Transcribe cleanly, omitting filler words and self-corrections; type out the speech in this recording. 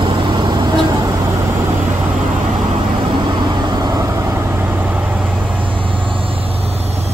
(no speech)